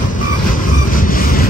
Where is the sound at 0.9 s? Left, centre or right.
Left.